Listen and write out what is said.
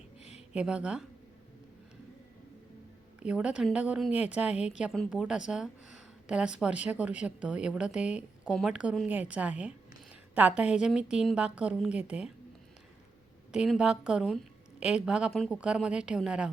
हे बघा, एवढं थंड करून घ्यायचं आहे की आपण बोट असं त्याला स्पर्श करू शकतो, एवढं ते कोमट करून घ्यायचं आहे. तर आता हे जे मी 3 भाग करून घेते, 3 भाग करून एक भाग आपण कुकरमध्ये ठेवणार आहोत.